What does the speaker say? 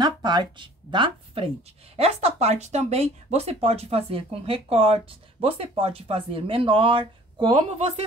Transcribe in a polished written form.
Na parte da frente. Esta parte também você pode fazer com recortes, você pode fazer menor, como você